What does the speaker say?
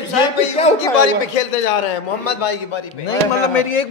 साहब भाई उनकी बारी पे खेलते जा रहे हैं, मोहम्मद भाई की बारी पे। नहीं मतलब मेरी एक।